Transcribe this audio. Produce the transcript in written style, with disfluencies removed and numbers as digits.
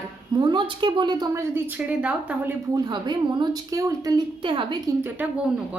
মনোজকে বলে তোমরা যদি ছেড়ে দাও তাহলে ভুল হবে, মনোজকেও এটা লিখতে হবে, কিন্তু এটা গৌণ।